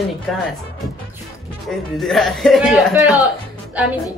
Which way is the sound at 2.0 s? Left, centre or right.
Centre.